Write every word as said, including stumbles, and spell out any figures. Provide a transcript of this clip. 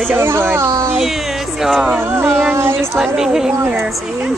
Say hi. Yes. Oh man, you just let me hang here.